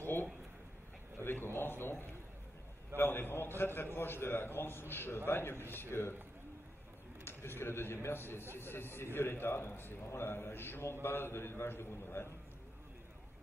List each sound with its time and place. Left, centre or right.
0.0 s a sound: left
3.0 s a man's voice: left
7.2 s a man's voice: left